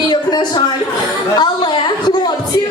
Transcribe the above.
На жаль. Але хлопці.